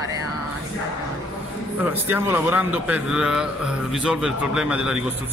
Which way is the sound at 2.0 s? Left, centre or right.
Centre.